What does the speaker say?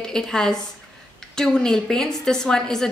It has two nail paints. This one is a